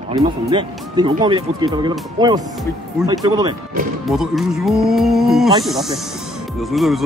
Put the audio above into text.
ありますんで、ぜひお好みでお付けいただけたらと思います。はい、ということで、またよろしくお願いします。はい、出せ。じゃあそれでは皆さん。